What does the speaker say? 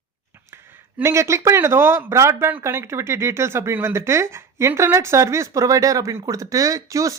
நீங்கள் click பண்ணினதும் broadband connectivity details அப்படின்னு வந்துட்டு internet service provider அப்படின்னு கொடுத்துட்டு சூஸ்.